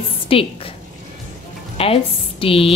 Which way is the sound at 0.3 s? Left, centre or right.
Left.